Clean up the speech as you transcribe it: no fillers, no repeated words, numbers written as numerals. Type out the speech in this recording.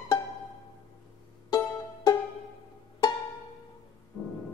(no speech)